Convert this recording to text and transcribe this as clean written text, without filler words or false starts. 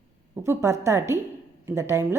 உப்பு பத்தாட்டி இந்த டைமில்.